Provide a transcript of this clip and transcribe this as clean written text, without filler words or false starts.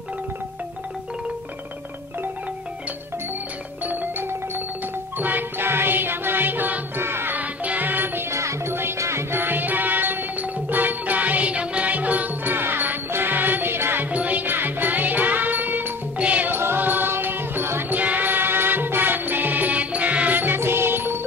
ขวัญใจดอกไม้ของข้างามวิลาศด้วยนาฏลายรำขวัญใจดอกไม้ของข้างามวิลาศด้วยนาฏลายรำเอวองค์อ่อนงามตามแบบนาฏศิลป์